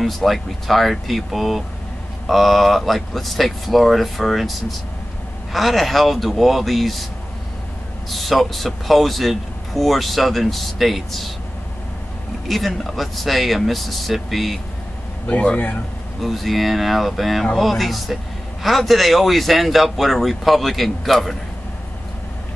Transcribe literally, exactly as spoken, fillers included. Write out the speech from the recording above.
Like retired people, uh, like let's take Florida for instance. How the hell do all these so supposed poor southern states, even let's say a Mississippi, Louisiana, or Louisiana, Alabama, Alabama, all these things, how do they always end up with a Republican governor?